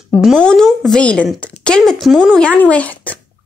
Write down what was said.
Monovalent، كلمة mono يعني واحد.